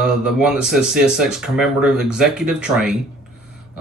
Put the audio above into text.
The one that says CSX Commemorative Executive Train.